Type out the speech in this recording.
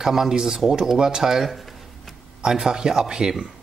Kann man dieses rote Oberteil einfach hier abheben.